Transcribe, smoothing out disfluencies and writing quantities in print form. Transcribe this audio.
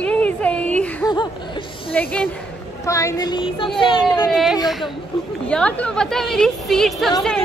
ही सही, लेकिन फाइनली सबसे एंड में निकली हो तुम। यार तुम्हें पता है मेरी सीट सबसे।